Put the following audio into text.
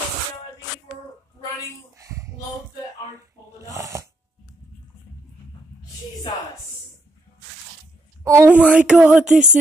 Yell at me for running loads that aren't full enough. Jesus. Oh my god, this